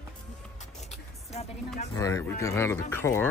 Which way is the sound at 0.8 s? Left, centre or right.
Centre.